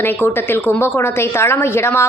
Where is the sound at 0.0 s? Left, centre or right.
Left.